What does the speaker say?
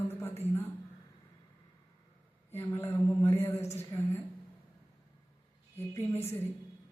வந்து பார்த்திங்கன்னா என் மேலே ரொம்ப மரியாதை வச்சுருக்காங்க. எப்பயுமே சரி.